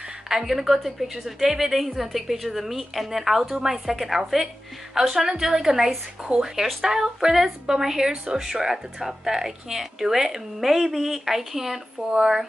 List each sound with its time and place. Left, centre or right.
0.3 s a woman's voice: centre
5.2 s speech: centre